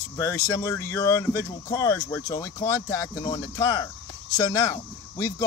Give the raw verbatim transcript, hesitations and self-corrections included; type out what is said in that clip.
Very similar to your own individual cars where it's only contacting on the tire. So now we've got